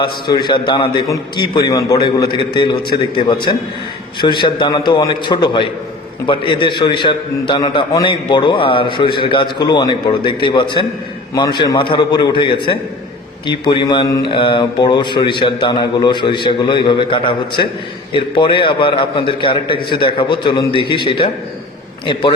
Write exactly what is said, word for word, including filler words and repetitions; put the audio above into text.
সরিষার দানা দেখুন কি পরিমাণ বড়, এগুলো থেকে তেল হচ্ছে দেখতে পাচ্ছেন। সরিষার দানা তো অনেক ছোট হয়, বাট এদের সরিষার দানাটা অনেক বড় আর সরিষার গাছগুলো অনেক বড়, দেখতেই পাচ্ছেন মানুষের মাথার উপরে উঠে গেছে। কি পরিমাণ বড় সরিষার দানাগুলো, সরিষাগুলো এইভাবে কাটা হচ্ছে। এরপরে আবার আপনাদেরকে আরেকটা কিছু দেখাবো, চলুন দেখি সেটা। এরপরে।